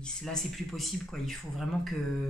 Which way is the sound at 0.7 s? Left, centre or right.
Centre.